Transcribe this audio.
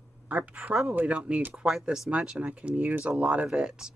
I probably don't need quite this much, and I can use a lot of it.